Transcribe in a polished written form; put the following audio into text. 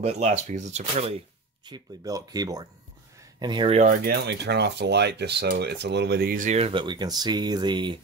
Bit less because it's a pretty cheaply built keyboard. And here we are again. Let me turn off the light just so it's a little bit easier, but we can see the